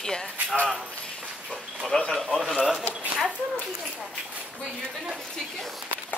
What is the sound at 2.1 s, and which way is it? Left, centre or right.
Speech, centre.